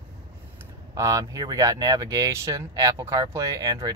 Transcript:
Here we got navigation, Apple CarPlay, Android